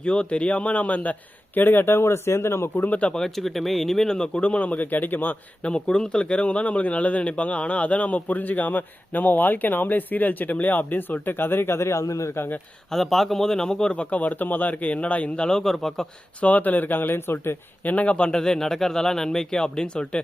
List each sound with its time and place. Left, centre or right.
0.0 s speech: left
1.5 s speech: left
2.7 s speech: left
3.2 s speech: centre; by 5.4 s left
5.6 s speech: centre; by 12.4 s left
12.9 s speech: centre
13.9 s speech: left
15.4 s speech: centre
16.4 s speech: left
17.8 s speech: left